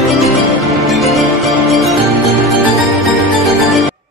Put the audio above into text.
(no speech)